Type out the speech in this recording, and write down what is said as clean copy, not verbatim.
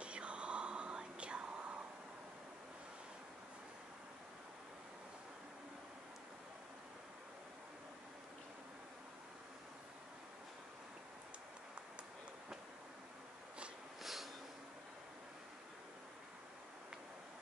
귀여워, 귀여워.